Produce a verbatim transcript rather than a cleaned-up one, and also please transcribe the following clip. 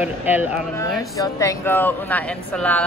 El almuerzo. Yo tengo una ensalada.